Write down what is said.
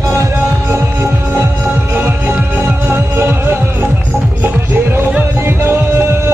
Sherawali.